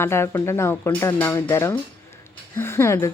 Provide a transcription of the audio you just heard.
మాట్లాడుకుంటూ నవ్వుకుంటూ ఉన్నాం ఇద్దరం. అది.